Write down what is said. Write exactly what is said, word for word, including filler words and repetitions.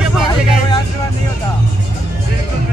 भाई का कोई आशीर्वाद नहीं होता।